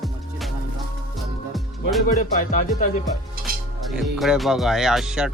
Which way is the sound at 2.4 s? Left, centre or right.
Left.